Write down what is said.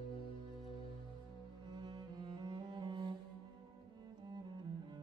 (no speech)